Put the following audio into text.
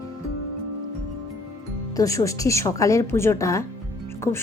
তো ষষ্ঠীর সকালের পুজোটা খুব।